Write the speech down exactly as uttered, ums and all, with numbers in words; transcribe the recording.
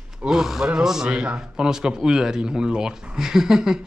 Uh, hvordan åbner det her? Prøv nu at skubbe ud af din hundelort.